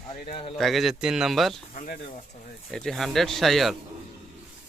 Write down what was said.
আর এটা হলো প্যাকেজের 3 নাম্বার। 100-এর বাচ্চা ভাই। এটি 100 শাহিওয়াল।